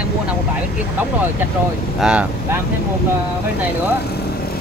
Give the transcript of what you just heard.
Mua nào một bãi bên kia một đống rồi, chặt rồi. À. Làm thêm một bên này nữa.